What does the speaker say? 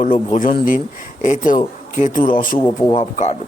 হলো ভোজন দিন, এতেও কেতুর অশুভ প্রভাব কাটবে।